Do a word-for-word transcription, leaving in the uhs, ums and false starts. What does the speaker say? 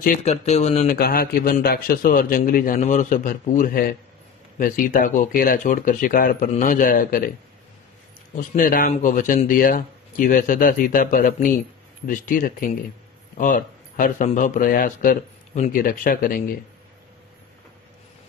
सचेत करते हुए उन्होंने कहा कि वन राक्षसों और जंगली जानवरों से भरपूर है। वह सीता को अकेला छोड़कर शिकार पर न जाया करे। उसने राम को वचन दिया कि वह सदा सीता पर अपनी दृष्टि रखेंगे और हर संभव प्रयास कर उनकी रक्षा करेंगे।